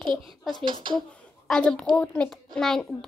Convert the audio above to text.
Okay, was willst du? Also Brot mit, nein,